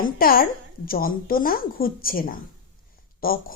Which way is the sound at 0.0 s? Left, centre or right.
Left.